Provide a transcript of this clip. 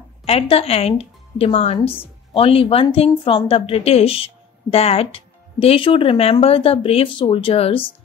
At the end, demands only one thing from the British, that they should remember the brave soldiers.